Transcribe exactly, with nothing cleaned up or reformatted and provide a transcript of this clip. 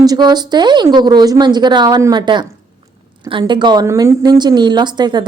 మంచిగా వస్తే ఇంకొక రోజు మంచిగా రావన్నమాట. అంటే గవర్నమెంట్ నుంచి నీళ్ళు వస్తాయి కదా.